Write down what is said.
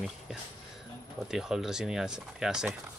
Ya, buat di holder sini ya, di AC.